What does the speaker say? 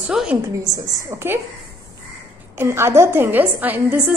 Increases. Okay. And other thing is, and this is